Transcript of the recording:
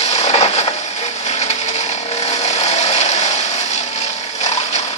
(no speech)